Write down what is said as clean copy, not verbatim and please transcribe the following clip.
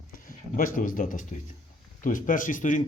Бачите, ось дата стоїть. Тобто перші сторінки.